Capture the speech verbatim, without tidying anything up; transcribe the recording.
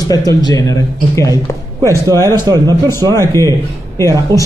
Rispetto al genere, ok? Questa è la storia di una persona che era